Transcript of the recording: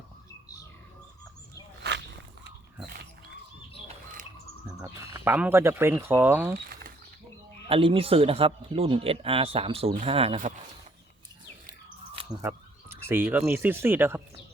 ครับ นะครับ ปั๊มก็จะเป็นของ อาริมิสึนะครับ รุ่น SR 305นะครับ สีก็มีซีดๆนะครับ